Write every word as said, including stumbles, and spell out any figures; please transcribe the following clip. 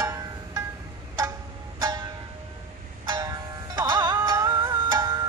(no speech)